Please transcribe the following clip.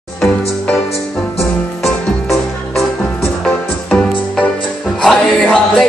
Hei,